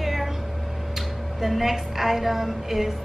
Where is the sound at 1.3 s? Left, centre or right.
Centre.